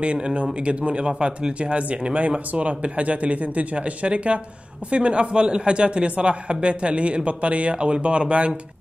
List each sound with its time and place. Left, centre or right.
0.0 s a man's voice: right